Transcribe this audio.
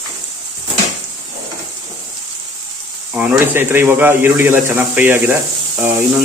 ನೋಡಿ ಸ್ನೇಹಿತರೆ, ಇವಾಗ ಈರುಳ್ಳಿ ಎಲ್ಲ ಚೆನ್ನಾಗಿ ಫ್ರೈ ಆಗಿದೆ. ಇನ್ನೊಂದು.